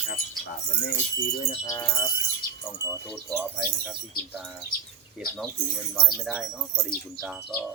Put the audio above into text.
ครับฝากแม่แม่ FC ด้วยนะครับ ต้องขอโทษขออภัยนะครับ ที่คุณตาเก็บน้องถุงเงินไว้ไม่ได้เนาะพอดีคุณตาก็